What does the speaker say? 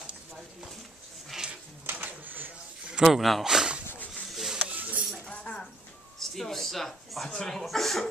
Oh no. Steve, you suck. I don't know what.